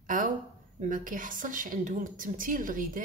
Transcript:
أو ما كيحصلش عندهم التمثيل الغذائي.